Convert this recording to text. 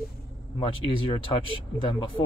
Much easier touch than before.